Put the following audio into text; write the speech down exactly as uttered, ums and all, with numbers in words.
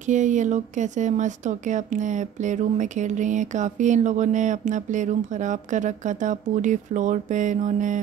देखिए ये लोग कैसे मस्त होके अपने प्ले रूम में खेल रही हैं। काफ़ी इन लोगों ने अपना प्ले रूम ख़राब कर रखा था, पूरी फ्लोर पे इन्होंने।